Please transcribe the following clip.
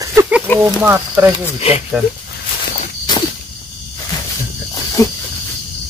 Oh, matre iki bocah.